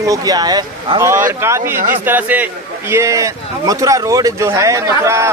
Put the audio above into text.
हो गया है और काफी जिस तरह से ये मथुरा रोड जो है, मथुरा।